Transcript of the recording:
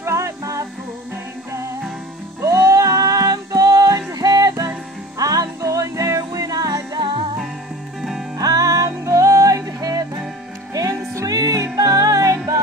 Write my full name down. Oh, I'm going to heaven. I'm going there when I die. I'm going to heaven in the sweet by and by.